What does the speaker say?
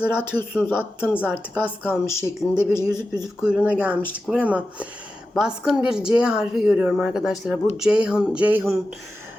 Atıyorsunuz, attınız artık az kalmış şeklinde bir yüzüp yüzüp kuyruğuna gelmişlik var ama baskın bir C harfi görüyorum arkadaşlar. Bu Ceyhun.